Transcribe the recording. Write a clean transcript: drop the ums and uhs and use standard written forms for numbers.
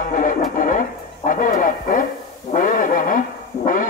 උතුර, අගලවත්ත, බේරගම.